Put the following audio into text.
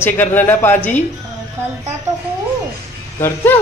करना ना पाजी? करता तो हूँ। करते।